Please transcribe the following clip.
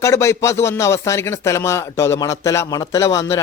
Palakkad bypass വന്ന് അവസാനിക്കുന്ന സ്ഥലമാണ് കേട്ടോ അത് മണത്തല. മണത്തല വന്ന്.